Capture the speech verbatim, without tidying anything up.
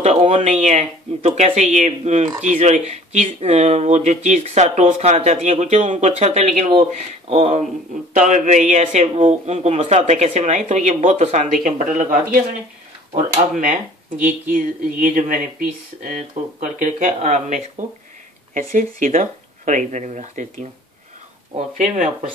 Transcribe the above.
तो ओवन नहीं है तो कैसे ये चीज़ वाली चीज़, वो जो चीज़ के साथ टोस्ट खाना चाहती है कुछ, उनको अच्छा लगता है, लेकिन वो तवे पे ये ऐसे वो उनको मसला होता है कैसे बनाए। तो ये बहुत आसान, देखिए बटर लगा दिया मैंने और अब मैं ये चीज़, ये जो मैंने पीस को करके रखा है, और अब मैं इसको ऐसे सीधा फ्राई पैन में रख देती हूँ और फिर मैं ऊपर।